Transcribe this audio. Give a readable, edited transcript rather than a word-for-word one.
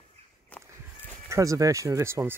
Preservation of this one's